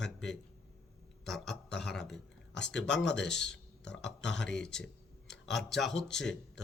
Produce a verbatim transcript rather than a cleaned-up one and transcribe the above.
থাকবে, তার আত্মা হারাবে। আজকে বাংলাদেশ তার আত্মা হারিয়েছে। আর যা হচ্ছে।